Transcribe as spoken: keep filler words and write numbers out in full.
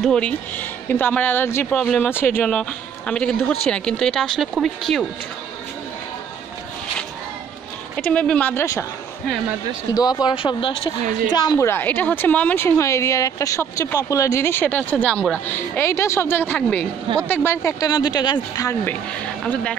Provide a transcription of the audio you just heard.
ধরি, কিন্তু আমার অ্যালার্জি প্রবলেম আছে, এর জন্য আমি এটাকে ধরছি না, কিন্তু এটা আসলে খুবই কিউট। এটা মেবি মাদ্রাসা। হ্যাঁ, মাদ্রাসা। দোয়া পড়ার শব্দ আসছে। জাম্বুরা, এটা হচ্ছে ময়মনসিংহ এরিয়ার একটা সবচেয়ে পপুলার জিনিস, সেটা হচ্ছে জাম্বুরা। এইটা সব জায়গায় থাকবেই, প্রত্যেক বাড়িতে একটা না দুইটা গাছ থাকবে। আমি তো।